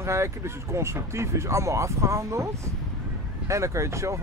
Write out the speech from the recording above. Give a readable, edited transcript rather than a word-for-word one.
Dus het constructief is allemaal afgehandeld. En dan kan je het zelf.